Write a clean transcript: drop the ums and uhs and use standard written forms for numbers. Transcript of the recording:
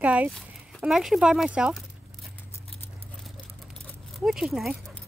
Guys, I'm actually by myself, which is nice.